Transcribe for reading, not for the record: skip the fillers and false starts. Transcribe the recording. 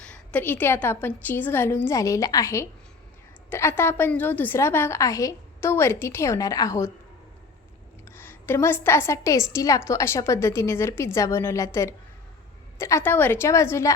तर इथे आता आपण चीज घालून झालेलं आहे. तर आता आपण जो दुसरा भाग आहे तो वरती ठेवणार आहोत. तर मस्त असा टेस्टी लागतो अशा पद्धतीने जर पिझ्झा बनवला तर. तर आता वरच्या बाजूला.